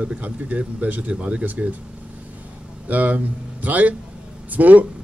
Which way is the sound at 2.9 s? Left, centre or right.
Right.